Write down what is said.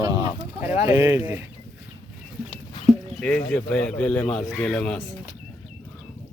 এই যে বেলে মাছ, বেলে মাছ।